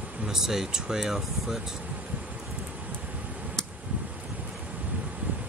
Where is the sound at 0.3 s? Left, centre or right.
Centre.